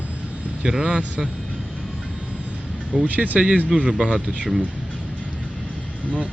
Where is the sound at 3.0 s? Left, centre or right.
Right.